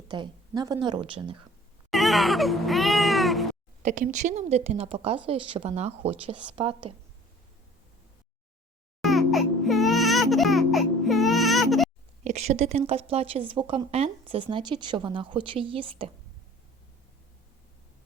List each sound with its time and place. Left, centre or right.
0.1 s speech: centre
1.9 s baby cry: centre
3.8 s speech: right
9.0 s music: centre
12.2 s speech: right